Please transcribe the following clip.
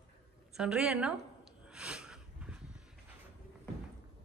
Sonríe, ¿no?